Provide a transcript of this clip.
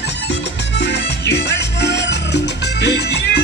Llegó el poder. ¿De quién?